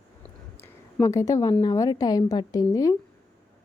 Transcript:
మాకైతే 1 hour time పట్టింది.